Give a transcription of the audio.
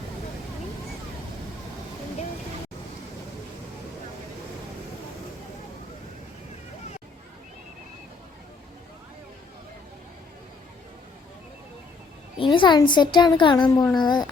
ഇനി സൺസെറ്റാണ് കാണാൻ പോണത്.